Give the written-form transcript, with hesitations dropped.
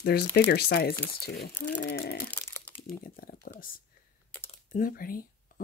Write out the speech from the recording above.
There's bigger sizes too. Let me get that up close. Isn't that pretty?